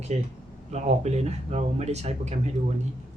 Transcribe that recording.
เค เราออกไปเลยนะ เราไม่ได้ใช้โปรแกรมให้ดูวันนี้